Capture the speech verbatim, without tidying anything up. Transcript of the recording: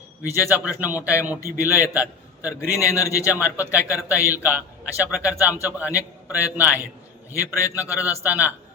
विजेचा प्रश्न मोठा आहे, मोठी बिलं येतात, तर ग्रीन एनर्जीच्या मार्फत काय करता येईल का, अशा प्रकारचा आमचा अनेक प्रयत्न आहेत. हे प्रयत्न करत असताना.